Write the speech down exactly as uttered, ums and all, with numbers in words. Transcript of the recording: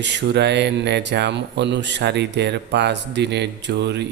শুরায়ে নেজাম অনুসারীদের পাঁচ দিনের জোর।